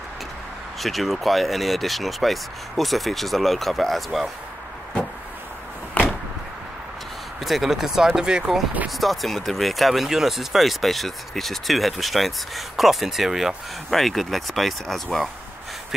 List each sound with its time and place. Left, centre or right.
0.7 s speech: centre
6.0 s a sound: left
7.3 s speech: centre